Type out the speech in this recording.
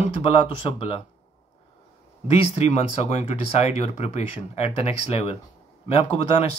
बला तो सब बला। These 3 months are going to decide your preparation at the next level. मैं आपको बताना।